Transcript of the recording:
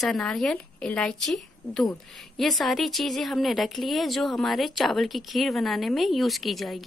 नारियल, इलायची, दूध, ये सारी चीजें हमने रख ली है जो हमारे चावल की खीर बनाने में यूज की जाएगी।